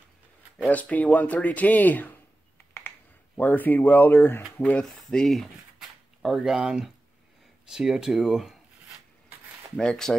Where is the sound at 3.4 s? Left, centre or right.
Left.